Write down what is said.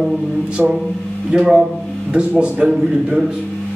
So this was then really built.